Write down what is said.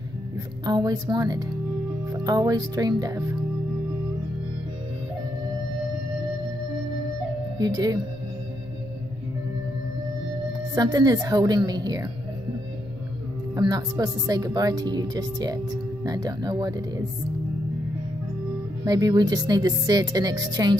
You've always wanted, you've always dreamed of. You do. Something is holding me here. I'm not supposed to say goodbye to you just yet. I don't know what it is. Maybe we just need to sit and exchange.